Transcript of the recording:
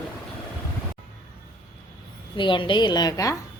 ఇదిగోండి ఇలాగా.